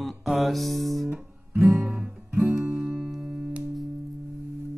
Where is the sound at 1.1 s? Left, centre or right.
Right.